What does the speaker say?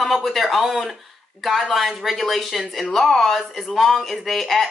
Come up with their own guidelines, regulations, and laws as long as they at